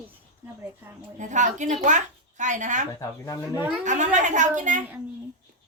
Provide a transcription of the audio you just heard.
น่าบริค้างไว้ ให้เท่ากินดีกว่าไข่นะฮะ ไปเถากินน้ำนั่นนี่ เอามาให้เท่ากินนะ อันนี้